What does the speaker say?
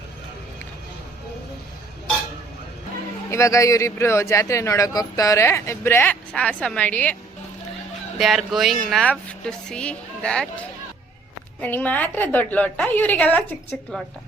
ಇವಾಗ ಇವರಿಬ್ರು ಜಾತ್ರೆ ನೋಡಕ್ ಹೋಗ್ತಾವ್ರೆ. ಇಬ್ರೇ ಸಾಹಸ ಮಾಡಿ. They are going now to see that. ನನಗೆ ಮಾತ್ರ ದೊಡ್ಡ ಲೋಟ, ಇವರಿಗೆಲ್ಲ ಚಿಕ್ಕ ಚಿಕ್ಕ ಲೋಟ.